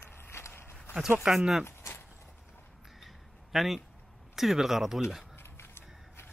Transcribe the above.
أتوقع انه يعني تبي بالغرض ولا؟